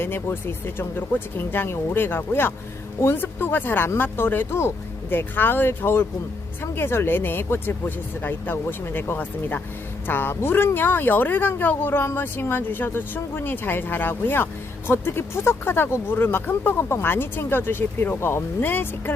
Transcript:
내내 볼 수 있을 정도로 꽃이 굉장히 오래 가고요. 온습도가 잘 안 맞더라도 이제 가을, 겨울, 봄 3계절 내내 꽃을 보실 수가 있다고 보시면 될 것 같습니다. 자, 물은요, 열흘 간격으로 한 번씩만 주셔도 충분히 잘 자라고요. 겉흙이 푸석하다고 물을 막 흠뻑흠뻑 많이 챙겨주실 필요가 없는.